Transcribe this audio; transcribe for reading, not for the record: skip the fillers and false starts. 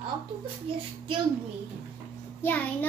Octopus just killed me. Yeah, I know.